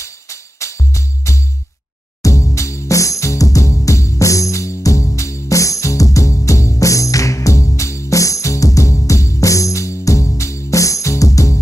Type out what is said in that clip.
(no speech)